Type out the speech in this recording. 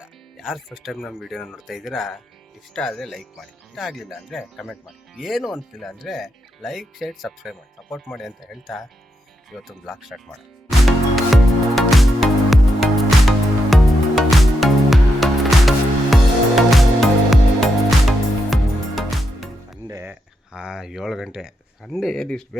ಯಾರು first time ನಮ್ಮ ವಿಡಿಯೋನ ನೋಡ್ತಾ ಇದ್ದೀರಾ, ಇಷ್ಟ ಆದರೆ ಲೈಕ್ ಮಾಡಿ, ಇಷ್ಟ ಆಗಲಿಲ್ಲ ಅಂದರೆ ಕಮೆಂಟ್ ಮಾಡಿ, ಏನು ಅನ್ಸಿಲ್ಲ ಅಂದರೆ like, share, subscribe ಮಾಡಿ, ಸಪೋರ್ಟ್ ಮಾಡಿ ಅಂತ ಹೇಳ್ತಾ ಇವತ್ತೊಂದು ಬ್ಲಾಗ್ ಸ್ಟಾರ್ಟ್ ಮಾಡೋಣ. ಸಂಡೇ 7 ಗಂಟೆ. ಸಂಡೇ ಏನು ಇಷ್ಟು.